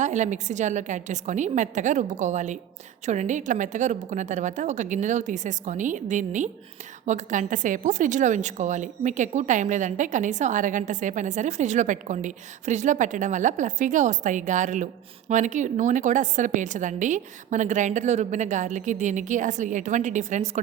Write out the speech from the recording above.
ఇలా మిక్సీ జార్లోకి యాడ్ చేసుకొని మెత్తగా రుబ్బుకోవాలి. చూడండి, ఇట్లా మెత్తగా రుబ్బుకున్న తర్వాత ఒక గిన్నెలోకి తీసేసుకొని దీన్ని ఒక గంట సేపు ఫ్రిడ్జ్లో ఉంచుకోవాలి. మీకు ఎక్కువ టైం లేదంటే కనీసం అరగంట సేపు అయినా సరే ఫ్రిడ్జ్లో పెట్టుకోండి. ఫ్రిడ్జ్లో పెట్టడం వల్ల ప్లఫీగా వస్తాయి గారెలు. మనకి నూనె కూడా అస్సలు పీల్చదండి. మన గ్రైండర్లో రుబ్బిన గారెలకి దీనికి అసలు ఎటువంటి డిఫరెన్స్ కూడా.